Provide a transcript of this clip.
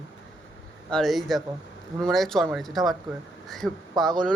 আর এই দেখো হনুমানকে চড় মারিয়েছে ঢাপাট করে, পাগল।